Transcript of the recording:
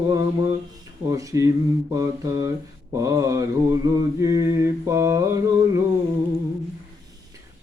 আমার অসীম পাথার পার হলো যে পার হলো।